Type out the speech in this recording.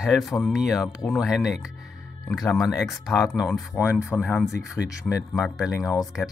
Appell von mir, Bruno Hennig (Ex-Partner und Freund von Herrn Siegfried Schmidt, Mark Bellinghaus,